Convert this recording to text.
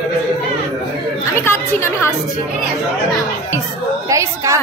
আমি কাঁদছি না, আমি হাসছি। গাইস।